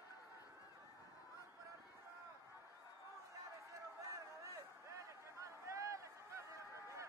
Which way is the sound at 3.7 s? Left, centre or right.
Right.